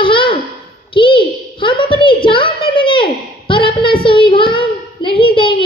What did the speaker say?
कहा कि हम अपनी जान दे देंगे पर अपना स्वाभिमान नहीं देंगे।